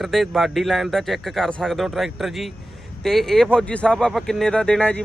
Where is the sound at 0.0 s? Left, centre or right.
Centre.